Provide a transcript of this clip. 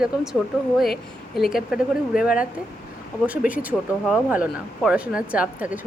এরকম ছোট হয়ে হেলিকপ্টারে করে উড়ে বেড়াতে। অবশ্য বেশি ছোট হওয়া ভালো না, পড়াশোনার চাপ থাকে।